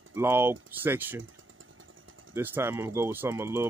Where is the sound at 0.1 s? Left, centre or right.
Centre.